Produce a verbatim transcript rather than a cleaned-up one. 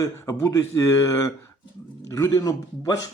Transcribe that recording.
будуть е, людину, бачиш,